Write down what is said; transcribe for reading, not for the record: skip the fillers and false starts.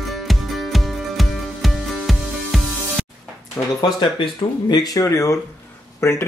Now the first step is to make sure your printer